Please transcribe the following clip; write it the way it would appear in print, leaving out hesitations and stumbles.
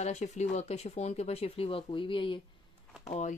Schiffli work है, chiffon के ऊपर शिफली वर्क हुई भी है ये। और।